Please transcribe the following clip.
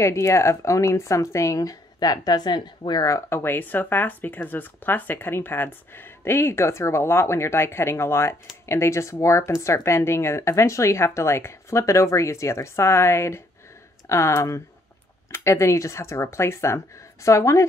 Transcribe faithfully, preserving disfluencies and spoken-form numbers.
Idea of owning something that doesn't wear away so fast, because those plastic cutting pads, they go through a lot when you're die cutting a lot, and they just warp and start bending, and eventually you have to like flip it over, use the other side, um, and then you just have to replace them. So I wanted